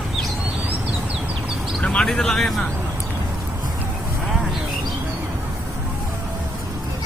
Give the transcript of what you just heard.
ওটা মাটিতে লাগাই না।